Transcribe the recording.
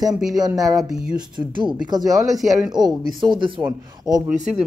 10 billion naira be used to do? Because we're always hearing, oh, we sold this one, or we received the